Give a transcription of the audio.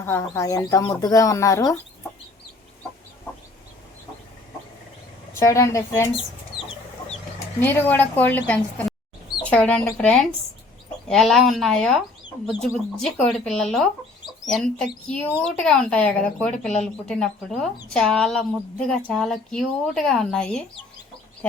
ఆహా, ఎంత ముద్దుగా ఉన్నారు చూడండి ఫ్రెండ్స్. మీరు కూడా కోళ్ళు పెంచుతున్నారు. చూడండి ఫ్రెండ్స్ ఎలా ఉన్నాయో బుజ్జి బుజ్జి కోడి పిల్లలు. ఎంత క్యూట్గా ఉంటాయో కదా కోడి పిల్లలు పుట్టినప్పుడు. చాలా ముద్దుగా చాలా క్యూట్గా ఉన్నాయి.